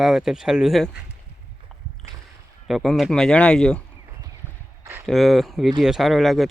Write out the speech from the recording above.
વાવેતર ચાલુ છે, તો કમેન્ટમાં જણાવજો. તો વિડીયો સારો લાગે.